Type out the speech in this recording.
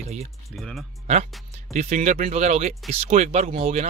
दिखाइए, दिख रहा है ना, है ना। तो ये फिंगरप्रिंट वगैरह हो गए, इसको एक बार घुमाओगे ना।